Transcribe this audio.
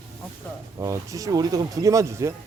없어요. 75리터 그럼 두 개만 주세요.